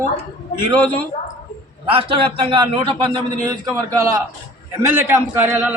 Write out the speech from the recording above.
ఈరోజు రాష్ట్ర వ్యాప్తంగా 119 నియోజకవర్గాల ఎమ్మెల్యే క్యాంపు కార్యాలయాల.